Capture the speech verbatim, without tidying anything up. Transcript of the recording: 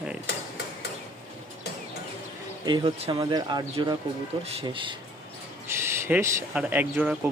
এই হচ্ছে আমাদের আট জোড়া কবুতর শেষ শেষ আর এক জোড়া।